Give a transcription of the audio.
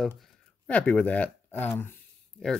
We're happy with that. Eric.